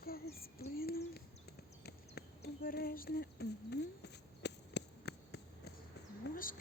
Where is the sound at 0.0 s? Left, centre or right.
Left.